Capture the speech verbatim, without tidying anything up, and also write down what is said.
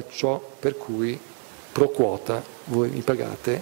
Ciò per cui pro quota voi mi pagate.